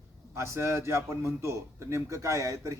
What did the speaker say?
असं जे आपण म्हणतो, तर नेमकं काय आहे तर?